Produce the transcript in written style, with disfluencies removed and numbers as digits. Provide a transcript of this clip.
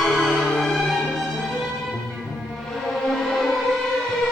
(no speech)